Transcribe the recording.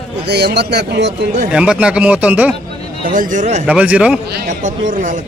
ಇದು 8431. 8431. 00. 00. 73 4.